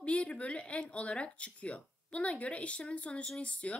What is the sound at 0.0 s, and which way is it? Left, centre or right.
Speech, left.